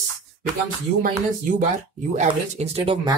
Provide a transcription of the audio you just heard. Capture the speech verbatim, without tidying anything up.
Becomes u minus u bar, u average instead of max.